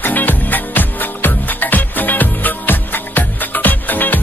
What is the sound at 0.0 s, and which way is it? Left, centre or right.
Music, left.